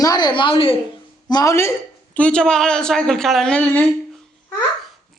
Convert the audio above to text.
ना रे माऊली, माऊली, तू हिच्या बाळाला सायकल खेळायला नाही दिली.